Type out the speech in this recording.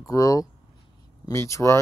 Grill, Meats Right.